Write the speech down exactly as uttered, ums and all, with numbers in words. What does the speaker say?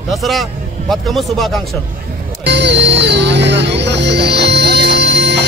దసరా బతుకమ్మ శుభాకాంక్షలు.